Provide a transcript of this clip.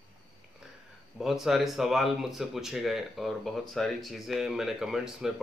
बहुत सारे सवाल मुझसे पूछे गए और बहुत सारी चीज़ें मैंने कमेंट्स में।